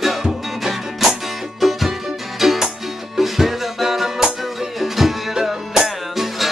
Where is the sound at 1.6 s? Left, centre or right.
Centre.